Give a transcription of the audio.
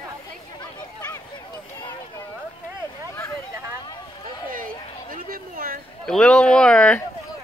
Okay, now you're ready to hop. Okay, a little bit more. A little more.